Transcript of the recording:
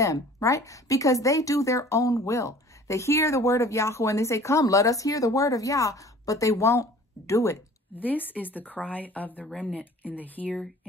Them, right? Because they do their own will. They hear the word of Yahuwah and they say, come, let us hear the word of Yah, but they won't do it. This is the cry of the remnant in the here.